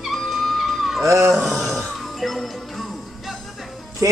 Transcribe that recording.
Ugh.